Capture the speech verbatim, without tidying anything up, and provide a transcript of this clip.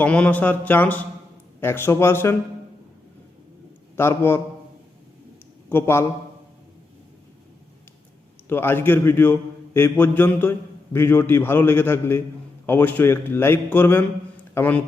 Common আসার chance একশো percent, তারপর কপাল। তো আজকের ভিডিও এই পর্যন্তই। ভিডিওটি ভালো লেগে থাকলে অবশ্যই একটি লাইক করবেন এবং।